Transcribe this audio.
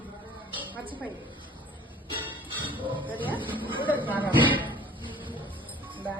మర్చిపోయింది. రెడీయా?